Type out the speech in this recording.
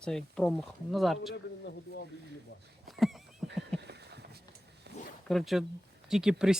Цей промах. Назарчик. Риби не нагодував, би її не бачив. Коротше, тільки.